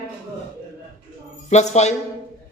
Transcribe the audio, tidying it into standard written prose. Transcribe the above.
Plus 5.